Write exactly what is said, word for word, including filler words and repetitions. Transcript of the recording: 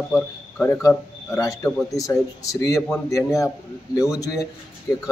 પર ખરેખર રાષ્ટ્રપતિ સાહેબ શ્રીએ પણ ધ્યાને લેવું જોઈએ કે.